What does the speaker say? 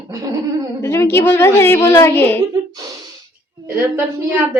তুমি কি বলবা সেটাই বলো আগে। এটা তোর মিয়া।